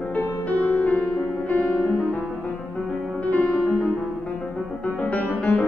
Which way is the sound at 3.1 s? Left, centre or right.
Left.